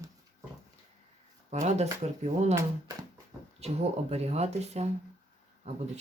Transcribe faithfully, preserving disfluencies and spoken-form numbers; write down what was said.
Порада скорпіонам, чого оберігатися або до